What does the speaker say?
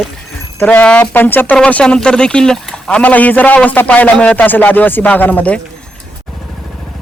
तर 75 वर्षानंतर देखील आम्हाला ही जर अवस्था पाहायला मिळत असेल आदिवासी भागांमध्ये.